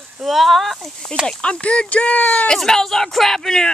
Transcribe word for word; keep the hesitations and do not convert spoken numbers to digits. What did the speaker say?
What? He's like, I'm Pidgeot! It smells like crap in here!